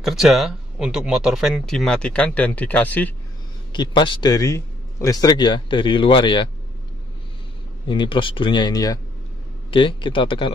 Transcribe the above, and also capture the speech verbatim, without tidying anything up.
Kerja, untuk motor fan dimatikan dan dikasih kipas dari listrik ya, dari luar ya. Ini prosedurnya ini ya. Oke, kita tekan.